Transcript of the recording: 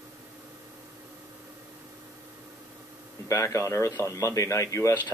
Back on Earth on Monday night U.S.